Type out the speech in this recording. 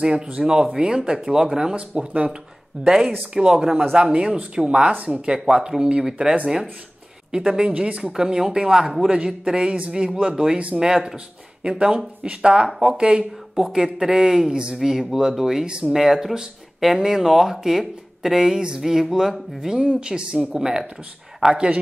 4.290 quilogramas, portanto, 10 quilogramas a menos que o máximo, que é 4.300. E também diz que o caminhão tem largura de 3,2 metros. Então, está ok, porque 3,2 metros é menor que 3,25 metros. Aqui a gente